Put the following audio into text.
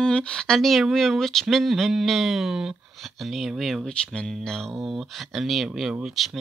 I need a real rich man, no. I need a real rich man, no. I need a real rich man.